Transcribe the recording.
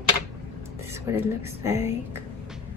This is what it looks like.